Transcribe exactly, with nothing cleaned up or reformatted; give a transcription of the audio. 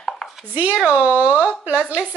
Zero plus listen.